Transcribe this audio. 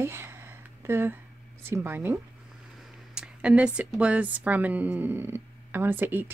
The seam binding. And this was from I want to say